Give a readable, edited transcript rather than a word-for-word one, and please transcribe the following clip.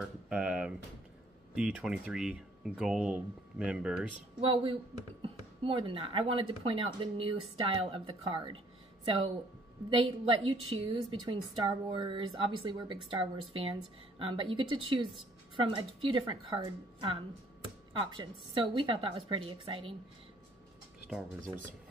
D23 Gold members. Well, more than that. I wanted to point out the new style of the card. So they let you choose between Star Wars. Obviously, we're big Star Wars fans, but you get to choose from a few different card options. So we thought that was pretty exciting. Star Wizzles.